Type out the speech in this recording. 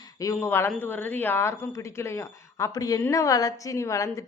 இவங்க வளர்ந்து வர்றது யாருக்கும் பிடிக்கலையாம். அப்படி என்ன வளர்ச்சி நீ வளர்ந்துட்ட?